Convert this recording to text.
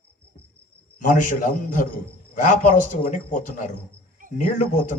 మనుషులందరూ, వ్యాపారస్తులు వణికిపోతున్నారు, నీళ్లు పోతున్నారు.